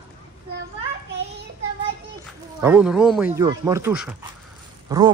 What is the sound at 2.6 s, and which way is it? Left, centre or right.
Speech, centre.